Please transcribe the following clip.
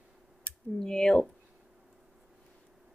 Nope.